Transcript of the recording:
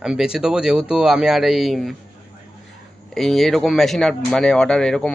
আমি বেচে দেবো, যেহেতু আমি আর এইরকম মেশিন আর মানে অর্ডার এরকম।